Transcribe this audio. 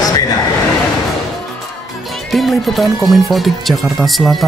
Sepeda. Tim Liputan Kominfotik Jakarta Selatan.